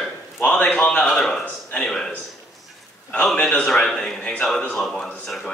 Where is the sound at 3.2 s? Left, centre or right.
Centre.